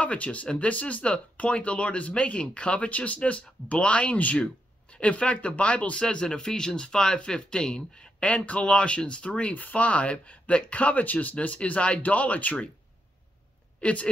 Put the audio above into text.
Covetous. And this is the point the Lord is making. Covetousness blinds you. In fact, the Bible says in Ephesians 5:15 and Colossians 3:5 that covetousness is idolatry. It's